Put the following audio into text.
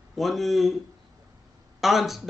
Wọ́n ní and.